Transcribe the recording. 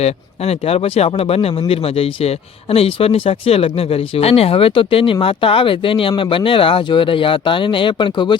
અને ત્યાર પછી આપણે બંને મંદિરમાં જઈશું અને ઈશ્વરની સાક્ષીએ લગ્ન કરીશું. અને હવે તો તેની માતા આવે તેની અમે બંને રાહ જોઈ રહ્યા હતા અને એ પણ ખૂબ જ.